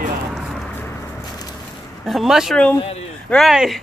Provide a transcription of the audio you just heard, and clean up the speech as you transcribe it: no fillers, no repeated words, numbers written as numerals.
Mushroom. Right.